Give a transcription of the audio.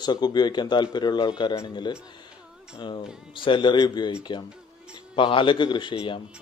ഒക്കെ ഉപയോഗിക്കാൻ താല്പര്യമുള്ള ആൾക്കാരാണെങ്കിൽ സെലറി ഉപയോഗിക്കാം, പാലക്ക് കൃഷി ചെയ്യാം.